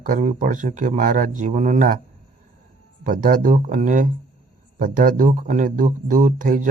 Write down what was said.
કરવી પડશે કે મારા જીવનના બધા દુઃખ અને દુઃખ દૂર થઈ જાય.